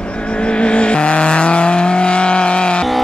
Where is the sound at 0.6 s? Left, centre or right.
Left.